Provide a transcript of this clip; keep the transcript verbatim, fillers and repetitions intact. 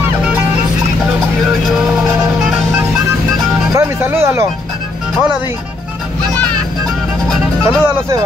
Rami, salúdalo. Hola, Di. Salúdalo, Seba.